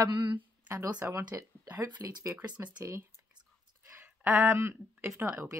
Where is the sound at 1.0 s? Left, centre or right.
Right.